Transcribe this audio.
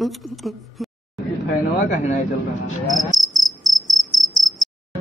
फैनवा काहे नहीं चल रहा है यार?